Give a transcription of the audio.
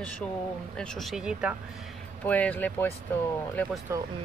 En su sillita, pues le he puesto.